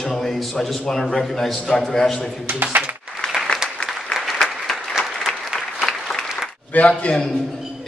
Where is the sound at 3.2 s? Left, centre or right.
Centre.